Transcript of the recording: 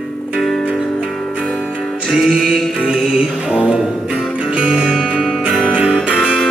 Take me home again.